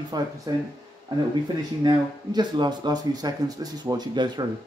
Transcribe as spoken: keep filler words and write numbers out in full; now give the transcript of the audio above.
Five percent, and it will be finishing now in just the last, last few seconds. Let's just watch it go through.